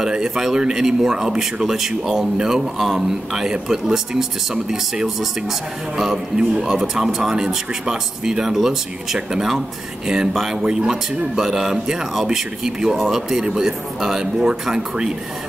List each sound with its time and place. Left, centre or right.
0.0 s speech: centre